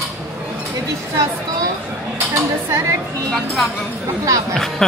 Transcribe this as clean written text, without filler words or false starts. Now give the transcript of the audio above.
Jakieś ciasto, ten deserek i baklawę. Baklawę.